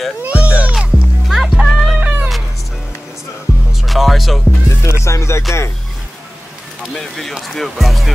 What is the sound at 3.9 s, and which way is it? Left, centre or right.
Music, centre.